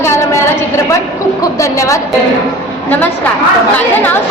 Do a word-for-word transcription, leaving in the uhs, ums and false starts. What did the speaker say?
बघायला मिळाला चित्रपट. खूप खूप धन्यवाद. नमस्कार, माझं नाव.